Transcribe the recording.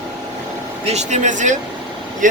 Dişlimizi.